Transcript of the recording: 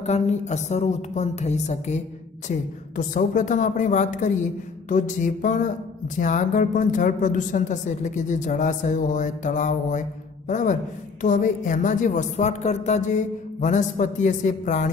પ્રકારની અસરો ઉત્પન્ન થઈ શકે છે. તો સૌપ્રથમ આપણે વાત કરીએ તો જે પણ જ્યાં આગળ પણ જળ પ્રદૂષણ થશે, એટલે કે જે જળાશયો હોય, તળાવ હોય, બરાબર, તો હવે એમાં જે વસવાટ કરતા જે વનસ્પતિ હશે, પ્રાણી.